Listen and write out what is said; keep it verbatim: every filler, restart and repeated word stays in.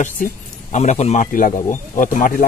আসছি, আমরা এখন মাটি লাগাবো। অত মাটি।